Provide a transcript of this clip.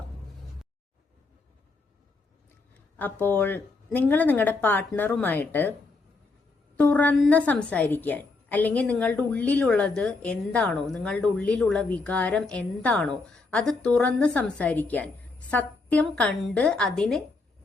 അപ്പോൾ നിങ്ങൾ നിങ്ങളുടെ പാർട്ട്ണറുമായിട്ട് തുറന്ന് സംസാരിക്കാൻ, അല്ലെങ്കിൽ നിങ്ങളുടെ ഉള്ളിലുള്ളത് എന്താണോ, നിങ്ങളുടെ ഉള്ളിലുള്ള വികാരം എന്താണോ അത് തുറന്ന് സംസാരിക്കാൻ, സത്യം കണ്ട് അതിന്